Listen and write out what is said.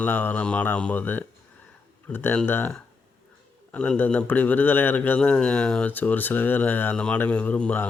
நல்லா வரும் மாடாகும்போது. இப்படித்தான் இந்த ஆனால் இந்த இந்த இப்படி விருதலையாக இருக்கிறதும் ஒரு சில பேர் அந்த மாடையுமே விரும்புகிறாங்க.